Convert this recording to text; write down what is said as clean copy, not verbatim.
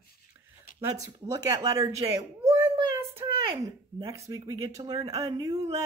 Let's look at letter J one last time. Next week we get to learn a new letter.